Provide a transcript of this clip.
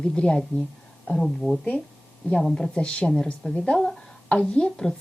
Відрядні роботи. Я вам про це ще не розповідала, а є про